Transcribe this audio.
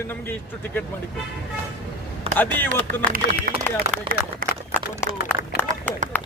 ನಮಗೆ ಇಷ್ಟು ಟಿಕೆಟ್ ಮಾಡಿಕೊಟ್ರು. ಅದೇ ಇವತ್ತು ನಮಗೆ ದಿಲ್ಲಿ ಯಾತ್ರೆಗೆ ಒಂದು ಸ್ಫೂರ್ತಿಯಾಗಿದೆ.